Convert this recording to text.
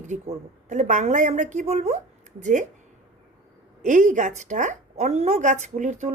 Degree করব। তাহলে বাংলায় আমরা কি বলবো যে এই গাছটা অন্য গাছগুলির তুলনায়।